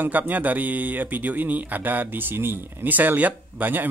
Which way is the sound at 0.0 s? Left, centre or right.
Right.